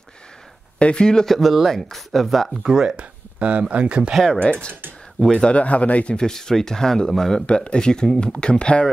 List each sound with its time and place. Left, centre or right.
0.7 s speech: left
1.2 s speech: centre
2.6 s speech: centre
3.0 s a sound: right
3.7 s speech: right
4.3 s speech: left
6.1 s speech: centre
7.4 s speech: left